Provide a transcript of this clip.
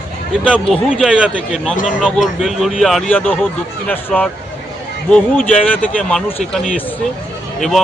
এটা বহু জায়গা থেকে, নন্দননগর, বেলঘরিয়া, আড়িয়াদহ, দক্ষিণেশ্বর, বহু জায়গা থেকে মানুষ এখানে এসছে এবং।